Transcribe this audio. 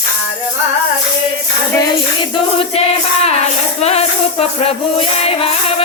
મારવા રે. હવે લીધું છે બાલ સ્વરૂપ, પ્રભુ આવ્યા.